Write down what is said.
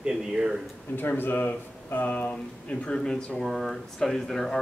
in the area. In terms of improvements or studies that are